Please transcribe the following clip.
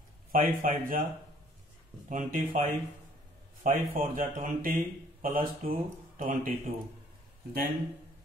5 5 ja 25, 5 4 ja 20 plus 2 22. Then